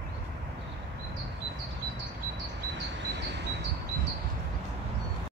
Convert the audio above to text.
(no speech)